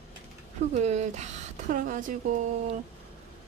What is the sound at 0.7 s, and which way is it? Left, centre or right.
Speech, right.